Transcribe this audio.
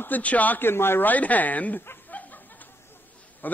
The chalk in my right hand.